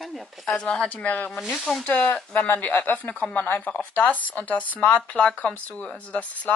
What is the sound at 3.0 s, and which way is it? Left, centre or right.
Speech, left.